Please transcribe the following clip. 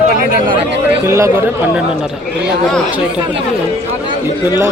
పిల్ల గొర్రె 12.5. పిల్ల గొర్రె వచ్చేటప్పటికి ఈ పిల్ల.